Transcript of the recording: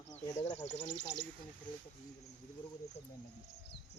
या दगडाखालचं पाणी इथं आलं की तुम्ही सरळ चकली गेलं, म्हणजे बरोबर येतात नाही नदी.